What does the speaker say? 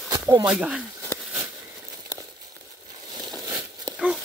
Oh my god.